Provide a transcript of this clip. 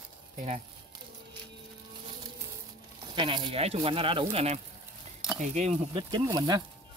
Thì nè, cây này thì rễ xung quanh nó đã đủ rồi anh em. Thì cái mục đích chính của mình đó.